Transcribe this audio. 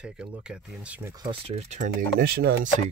Take a look at the instrument cluster, turn the ignition on so you